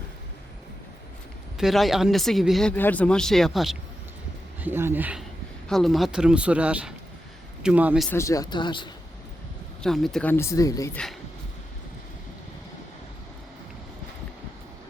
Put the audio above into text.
Feray annesi gibi hep her zaman şey yapar. Yani halımı hatırımı sorar. Cuma mesajı atar. Rahmetli annesi de öyleydi.